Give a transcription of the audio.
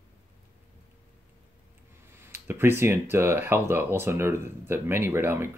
The prescient Halder also noted that many Red Army